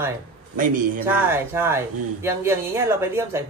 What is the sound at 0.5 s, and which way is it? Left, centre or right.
Speech, right.